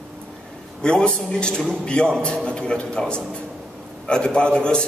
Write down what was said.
We also need to look beyond Natura 2000 at the biodiversity.